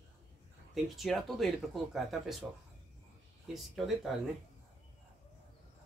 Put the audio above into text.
Tem que tirar todo ele para colocar, tá, pessoal? Esse que é o detalhe, né?